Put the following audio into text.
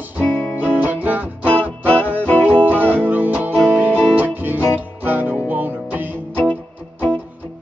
Through the night, oh, I don't wanna be the king. I don't wanna be.